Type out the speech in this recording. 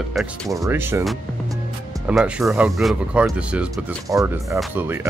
Exploration. I'm not sure how good of a card this is, but this art is absolutely